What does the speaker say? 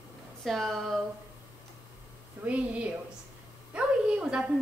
So, 3 years. 3 years I've been